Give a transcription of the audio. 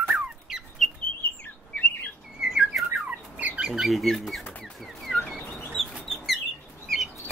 Иди, иди, иди сюда, иди сюда.